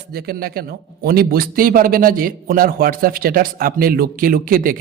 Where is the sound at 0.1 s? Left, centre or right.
Right.